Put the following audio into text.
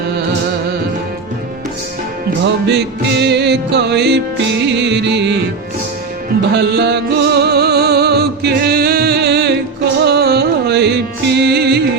ভবে কে কয় পীরিত ভালা গো, কে কয়।